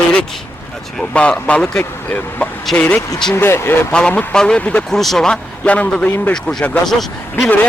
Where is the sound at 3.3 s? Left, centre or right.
Left.